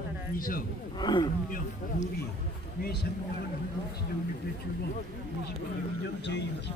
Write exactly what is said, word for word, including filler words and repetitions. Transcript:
이석, 존명, 교리, 위삼육은 한국지정협회 출범 오십 주년 기념 제육십.